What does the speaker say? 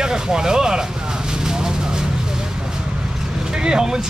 共看就好啊啦。你去访问。